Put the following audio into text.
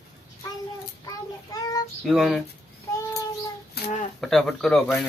પીવાનું. હા. ફટાફટ કરો ભાઈ.